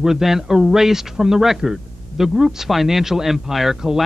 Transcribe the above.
Were then erased from the record. The group's financial empire collapsed.